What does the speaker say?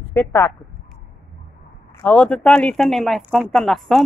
Espetáculo. A outra tá ali também, mas como tá na sombra,